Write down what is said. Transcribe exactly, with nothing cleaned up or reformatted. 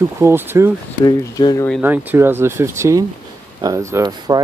Equals two. Today is January ninth, two thousand fifteen. Uh, it's a Friday.